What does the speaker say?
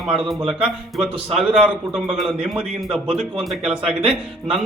ಮಾಡೋದ್ರ ಮೂಲಕ ಇವತ್ತು ಸಾವಿರಾರು ಕುಟುಂಬಗಳು ನೆಮ್ಮದಿಯಿಂದ ಬದುಕುವಂತ ಕೆಲಸ ಆಗಿದೆ. ನನ್ನ.